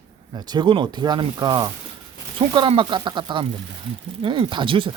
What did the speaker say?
네, 제거는 어떻게 하는가? 손가락만 까딱까딱 하면 됩니다. 예, 다 지우세요.